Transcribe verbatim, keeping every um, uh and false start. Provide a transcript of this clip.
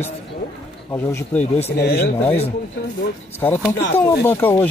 Ó, jogos de Play dois também originais, né? Os caras tão que tão na banca hoje.